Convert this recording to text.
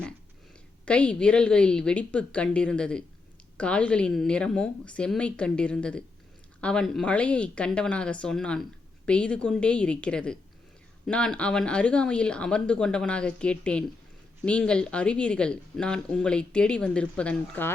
கை விரல்களில் வெடிப்பு கண்டிருந்தது. கால்களின் நிறமோ செம்மை கண்டிருந்தது. அவன் மழையைக் கண்டவனாக சொன்னான், பெய்து கொண்டே இருக்கிறது. நான் அவன் அருகாமையில் அமர்ந்து கொண்டவனாக கேட்டேன், நீங்கள் அறிவீர்கள் நான் உங்களை தேடி வந்திருப்பதன்.